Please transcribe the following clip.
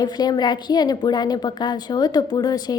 Flame રાખી અને પૂડાને પકાવશો તો પૂડો છે.